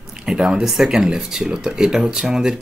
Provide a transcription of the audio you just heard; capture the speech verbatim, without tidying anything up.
এটা আমাদের second left ছিল। তো এটা হচ্ছে আমাদের।